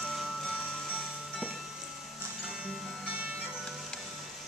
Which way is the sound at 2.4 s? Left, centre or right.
Centre.